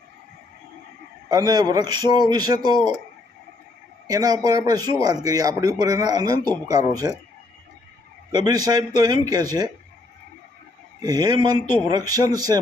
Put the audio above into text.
અને વૃક્ષો વિશે તો એના ઉપર આપણે શું વાત કરીએ, આપણી ઉપર એના અનંત ઉપકારો છે. કબીર સાહેબ તો એમ કહે છે કે હે મન તું વૃક્ષન સે.